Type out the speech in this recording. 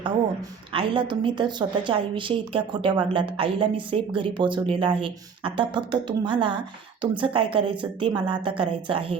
अहो, आईला तुम्ही तर स्वतःच्या आईविषयी इतक्या खोट्या वागलात. आईला मी सेफ घरी पोहोचवलेलं आहे. आता फक्त तुम्हाला तुमचं काय करायचं ते मला आता करायचं आहे.